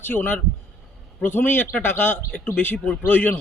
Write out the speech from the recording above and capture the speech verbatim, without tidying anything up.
ওনার প্রথমেই একটা টাকা একটু বেশি প্রয়োজন।